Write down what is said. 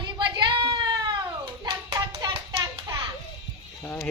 बजाव, टाक टाक टाक टाक टाक.